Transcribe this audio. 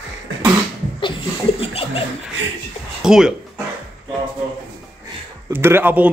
خويا الدري.